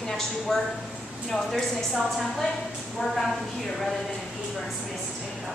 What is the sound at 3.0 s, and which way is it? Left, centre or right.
Speech, centre.